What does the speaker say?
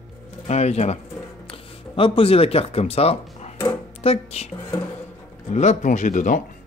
Allez, viens là. On va poser la carte comme ça. Tac. La plonger dedans.